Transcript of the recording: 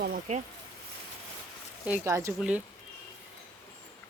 আমাকে এই গাছগুলি।